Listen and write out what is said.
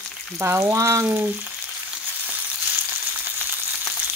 Bawang.